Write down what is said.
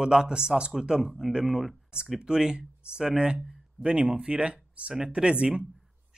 Odată să ascultăm îndemnul Scripturii, să ne venim în fire, să ne trezim.